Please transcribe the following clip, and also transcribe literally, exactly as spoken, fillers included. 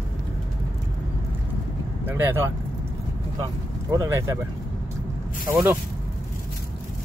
ดักแด้ทอด ทองโอ้ดักแด้แซ่บเลย เอาดู